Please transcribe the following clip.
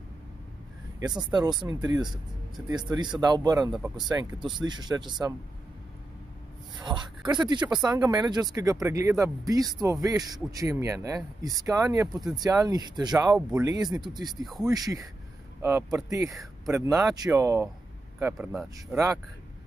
Jaz sem star 38, saj te stvari se da obrniti, ampak vseeno, ko to slišiš, rečeš samo fuck. Kar se tiče pa samega menedžerskega pregleda, bistvo veš, v čem je, ne? Iskanje potencialnih težav, bolezni, tudi tistih hujših, pri teh prednjačijo, kaj je prednač? Rak,